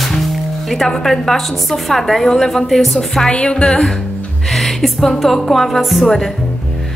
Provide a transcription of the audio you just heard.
Ele tava pra debaixo do sofá, daí eu levantei o sofá e o Dan espantou com a vassoura.